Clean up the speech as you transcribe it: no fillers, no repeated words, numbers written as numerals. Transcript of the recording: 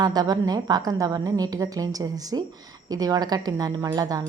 ఆ దబర్నే, పాకం దబర్ని నీట్గా క్లీన్ చేసేసి ఇది వడకట్టిన దాన్ని మళ్ళీ దానిలో.